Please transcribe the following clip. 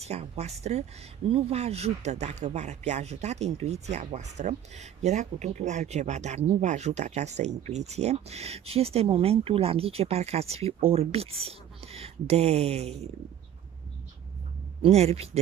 Voastră nu vă ajută. Dacă v-ar fi ajutat intuiția voastră, era cu totul altceva, dar nu vă ajută această intuiție și este momentul, am zice, parcă ați fi orbiți de nervi, de